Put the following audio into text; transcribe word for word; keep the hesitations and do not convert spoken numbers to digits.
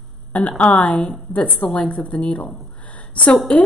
an eye that's the length of the needle. So if